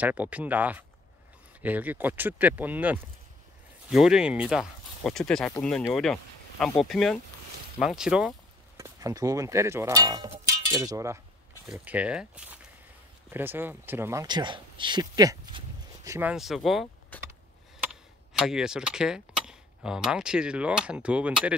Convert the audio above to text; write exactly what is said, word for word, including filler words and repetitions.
잘 뽑힌다. 예, 여기 고추대 뽑는 요령입니다. 고추대 잘 뽑는 요령. 안 뽑히면 망치로 한 두어 번 때려줘라. 때려줘라. 이렇게. 그래서 저는 망치로 쉽게 힘 안 쓰고 하기 위해서 이렇게 어, 망치질로 한 두어 번 때려.